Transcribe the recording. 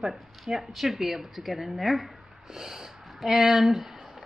But yeah, it should be able to get in there. And